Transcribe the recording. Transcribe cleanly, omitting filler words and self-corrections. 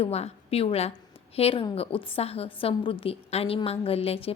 हिरवा, पिवळा हे रंग उत्साह, समृद्धी आणि मांगल्याचे.